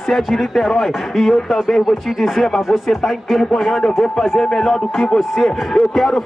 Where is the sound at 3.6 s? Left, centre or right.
Centre.